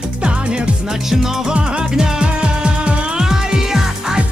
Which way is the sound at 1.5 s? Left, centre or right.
Right.